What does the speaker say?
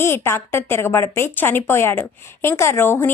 Tractor తిరగబడిపోయి చనిపోయాడు. ఇంకా రోహిణి.